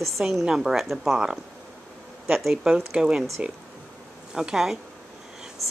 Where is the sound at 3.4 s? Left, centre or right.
Centre.